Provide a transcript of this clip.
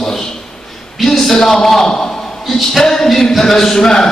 Bir selama, içten bir tebessüme.